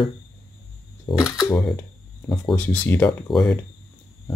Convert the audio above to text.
So go ahead, and of course you see that. Go ahead.